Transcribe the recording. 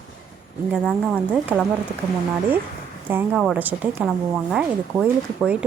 இங்கே தாங்க வந்து கிளம்புறதுக்கு முன்னாடி தேங்காய் உடச்சிட்டு கிளம்புவாங்க. இது கோயிலுக்கு போயிட்டு.